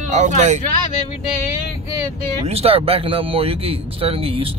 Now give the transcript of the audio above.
I was like, drive every day, ain't good there. When you start backing up more, you get starting to get used